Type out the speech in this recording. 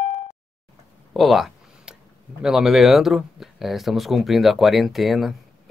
Olá, meu nome é Leandro, estamos cumprindo a quarentena.